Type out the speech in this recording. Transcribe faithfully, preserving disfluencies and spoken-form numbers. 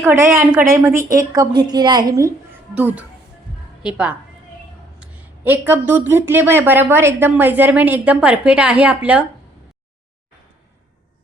कढई आणि कढईमध्ये एक कप घेतलेला आहे मी दूध. हे पहा, एक कप दूध घेतले बरोबर, एकदम मेजरमेंट एकदम परफेक्ट आहे आपलं.